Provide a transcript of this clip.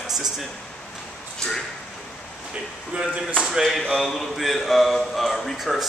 Assistant. Sure. Okay, we're going to demonstrate a little bit of recurve.